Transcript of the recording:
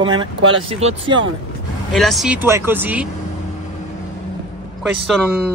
Come qua la situazione. E la situa è così. Questo non.